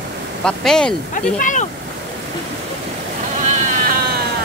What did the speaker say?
Papel. Papel.